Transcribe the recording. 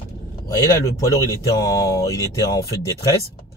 Vous voyez là, le poids lourd, il était en feu de détresse.